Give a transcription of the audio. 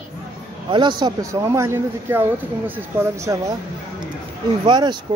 Olha só, pessoal, uma mais linda do que a outra, como vocês podem observar, em várias cores.